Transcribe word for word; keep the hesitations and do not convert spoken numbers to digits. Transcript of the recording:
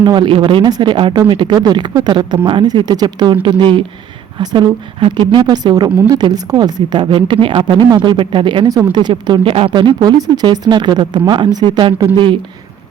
ఉన్న వాళ్ళు ఎవరైనా సరే ఆటోమేటిక్గా దొరికిపోతారత్తమ్మ అని సీత చెప్తూ ఉంటుంది. అసలు ఆ కిడ్నాపర్స్ ఎవరో ముందు తెలుసుకోవాలి సీత, వెంటనే ఆ పని మొదలు పెట్టాలి అని సుమతి చెప్తూ ఉంటే ఆ పని పోలీసులు చేస్తున్నారు కదత్తమ్మ అని సీత అంటుంది.